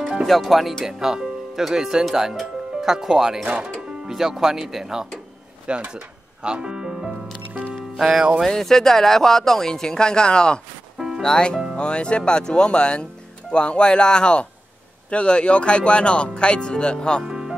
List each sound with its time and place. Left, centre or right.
0.0 s music: centre
0.3 s speech: centre
3.4 s speech: right
4.1 s speech: centre
5.7 s music: centre
8.5 s speech: centre
11.0 s music: centre
11.2 s speech: centre
17.2 s music: centre